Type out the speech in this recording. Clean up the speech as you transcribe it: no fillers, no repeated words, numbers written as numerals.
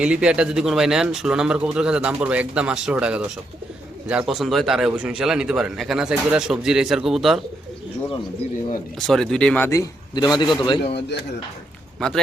মিলি পেয়ারটা যদি কোনো ভাই নেন 16 নম্বর কবুতরের কাছে দাম পড়বে একদম 800 টাকা দর্শক। যার পছন্দ হয় তারাই অবশ্যই ইনশাল্লাহ নিতে পারেন। এখানে আছে একজোড়া সবজি রেসার কবুতর, সরি দুইটাই মাদি। দুইটা মাদি কত ভাই? মাত্র।